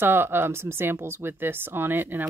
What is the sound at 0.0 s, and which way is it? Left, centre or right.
Speech, right.